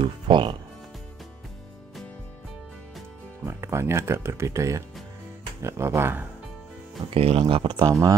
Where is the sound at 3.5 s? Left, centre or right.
Right.